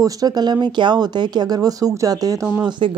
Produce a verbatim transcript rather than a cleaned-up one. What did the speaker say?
Poster colour में क्या होता है कि अगर वो सूख जाते हैं तो हमें उसे।